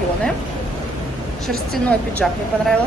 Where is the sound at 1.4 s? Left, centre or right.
Centre.